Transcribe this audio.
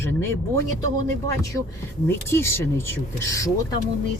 Ні Боні того не бачу, ні Тіші не чути. Що там у них?